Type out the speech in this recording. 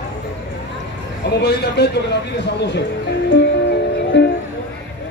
Vamos a pedirle a Alberto que la tire sabroso.